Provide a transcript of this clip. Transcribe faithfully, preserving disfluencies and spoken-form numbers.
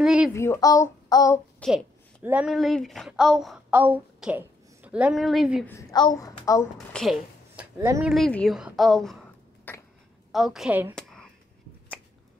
Leave you, oh, okay. Let me leave you, oh, okay. Let me leave you, oh, okay. Let me leave you, oh, okay.